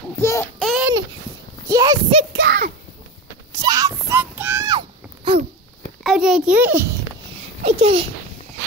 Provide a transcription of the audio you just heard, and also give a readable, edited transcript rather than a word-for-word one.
Get in! Jessica! Jessica! Oh, did I do it? I got it.